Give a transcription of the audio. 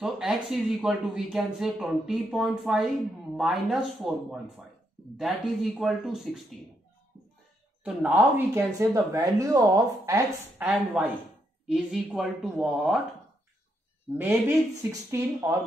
So x is equal to, we can say 20.5 minus 4.5, that is equal to 16. So now we can say the value of x and y is equal to what? Maybe 16 or